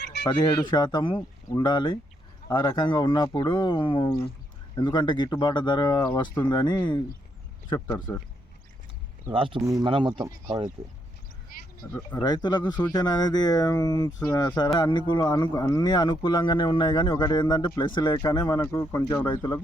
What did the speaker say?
17% ఉండాలి. ఆ రకంగా ఉన్నప్పుడు ఎందుకంటే గిట్టుబాటు ధర వస్తుందని చెప్తారు సార్. రాష్ట్రం మీ మనం మొత్తం కవర్ అవుతుంది. రైతులకు సూచన అనేది సార్, అన్ని అనుకూలంగానే ఉన్నాయి. కానీ ఒకటి ఏంటంటే ప్లస్ లేకనే మనకు కొంచెం రైతులకు.